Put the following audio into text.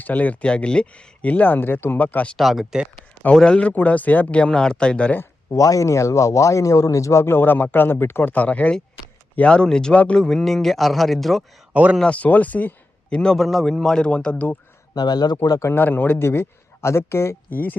ಇರ್ತೀಯಾಗಿಲ್ಲಿ, ಇಲ್ಲ ಅಂದರೆ ತುಂಬ ಕಷ್ಟ ಆಗುತ್ತೆ. ಅವರೆಲ್ಲರೂ ಕೂಡ ಸೇಫ್ ಗೇಮ್ನ ಆಡ್ತಾ ಇದ್ದಾರೆ. ವಾಹಿನಿ ಅಲ್ವಾ, ವಾಹಿನಿಯವರು ನಿಜವಾಗ್ಲೂ ಅವರ ಮಕ್ಕಳನ್ನು ಬಿಟ್ಕೊಡ್ತಾರಾ ಹೇಳಿ? ಯಾರು ನಿಜವಾಗ್ಲೂ ವಿನ್ನಿಂಗ್ಗೆ ಅರ್ಹರಿದ್ದರೋ ಅವರನ್ನು ಸೋಲಿಸಿ ಇನ್ನೊಬ್ಬರನ್ನ ವಿನ್ ಮಾಡಿರುವಂಥದ್ದು ನಾವೆಲ್ಲರೂ ಕೂಡ ಕಣ್ಣಾರೆ ನೋಡಿದ್ದೀವಿ. ಅದಕ್ಕೆ ಈ.